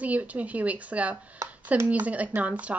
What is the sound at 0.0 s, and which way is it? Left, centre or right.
Speech, right.